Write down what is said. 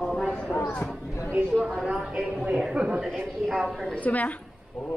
做咩啊？